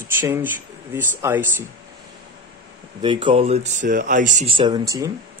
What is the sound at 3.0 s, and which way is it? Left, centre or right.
Speech, centre.